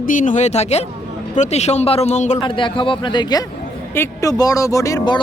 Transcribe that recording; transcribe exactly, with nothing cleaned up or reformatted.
দিন হয়ে থাকে, প্রতি সোমবার ও মঙ্গলবার। দেখাবো আপনাদেরকে একটু বড় বডির বড়।